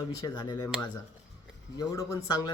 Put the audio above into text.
विषय झालेला आहे माझा. एवढं पण चांगलं.